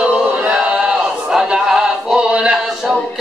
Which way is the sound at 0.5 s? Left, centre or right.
Centre.